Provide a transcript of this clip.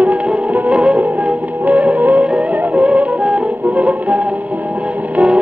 (no speech)